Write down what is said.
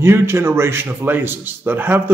New generation of lasers that have the